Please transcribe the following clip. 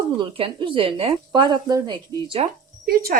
Kavrulurken üzerine baharatlarını ekleyeceğim. Bir çay